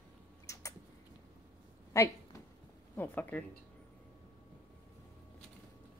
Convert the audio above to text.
Hey, little fucker.